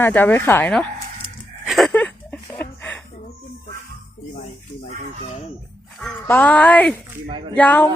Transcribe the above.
น่าจะเอาไปขายเนาะ ปีใหม่ปีใหม่คงแก่แล้ว ไป ปีใหม่ก็ ยาว